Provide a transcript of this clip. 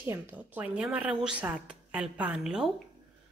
Amb tot. Quan ja hem arrebossat el pa en l'ou,